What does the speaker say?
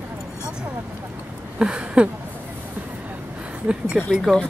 Qué rico.